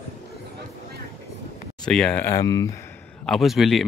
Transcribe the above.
So yeah, I was really